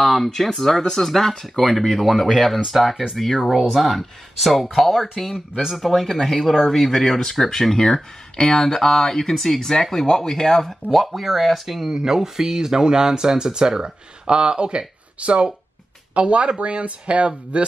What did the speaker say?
Chances are this is not going to be the one that we have in stock as the year rolls on. So call our team, visit the link in the Haylett RV video description here, and you can see exactly what we have, what we are asking, no fees, no nonsense, etc. Okay, so a lot of brands have